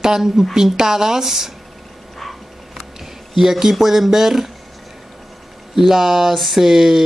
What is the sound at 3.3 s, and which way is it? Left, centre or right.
Speech, centre.